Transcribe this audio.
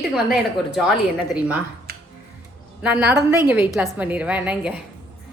வீட்டுக்கு வந்தால் எனக்கு ஒரு ஜாலி என்ன தெரியுமா? நான் நடந்தே இங்கே வெயிட் லாஸ் பண்ணிடுவேன். என்ன இங்கே?